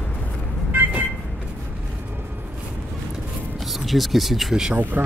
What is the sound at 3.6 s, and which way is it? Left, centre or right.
Speech, centre.